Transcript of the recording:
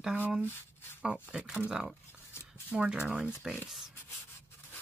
Down. Oh, it comes out. More journaling space.